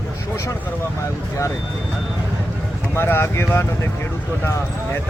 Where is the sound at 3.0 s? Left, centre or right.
Left.